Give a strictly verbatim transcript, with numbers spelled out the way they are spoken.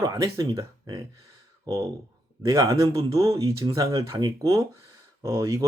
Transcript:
안 했습니다. 예. 어, 내가 아는 분도 이 증상을 당했고 어, 이거.